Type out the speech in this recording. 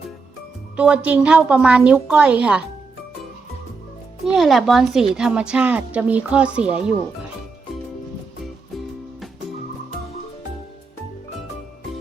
ตัวจริงเท่าประมาณนิ้วก้อยค่ะ เนี่ยแหละบอนสีธรรมชาติจะมีข้อเสียอยู่ค่ะ